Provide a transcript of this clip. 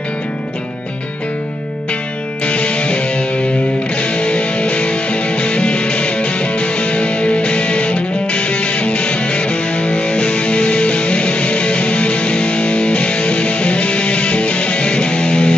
(no speech)